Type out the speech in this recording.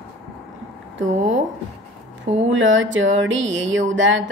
તો ફૂલઝડી એ ઉદાહરણ.